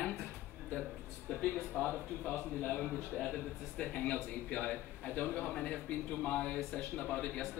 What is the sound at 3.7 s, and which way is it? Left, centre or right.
A man's voice, centre.